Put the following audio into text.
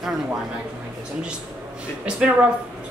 I don't know why I'm acting like this. It's been a rough.